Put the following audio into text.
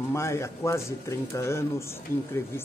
Há quase 30 anos, entrevista.